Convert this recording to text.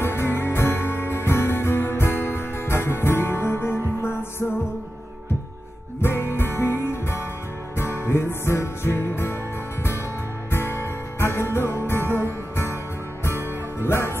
You. I can feel it in my soul. Maybe it's a dream. I can only hope that.